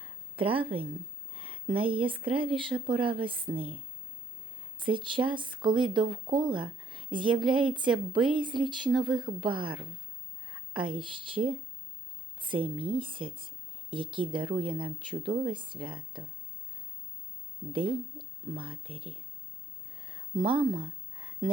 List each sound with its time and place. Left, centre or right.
0.3 s speech: right
1.3 s a sound: right
1.6 s speech: right
4.8 s speech: centre
17.7 s speech: right
20.3 s speech: centre
20.7 s a sound: centre